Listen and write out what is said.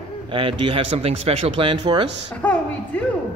Do you have something special planned for us? Oh, we do.